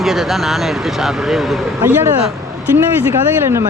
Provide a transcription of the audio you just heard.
இதை தான் நானும் எடுத்து சாப்பிட்றேன். ஐயாட சின்ன வயசு கதைகள் என்ன?